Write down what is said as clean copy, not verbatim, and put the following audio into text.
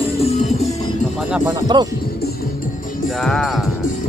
Bapaknya banyak terus. Ya.